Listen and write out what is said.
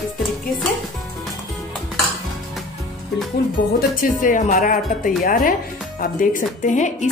इस तरीके से बिल्कुल बहुत अच्छे से हमारा आटा तैयार है, आप देख सकते हैं।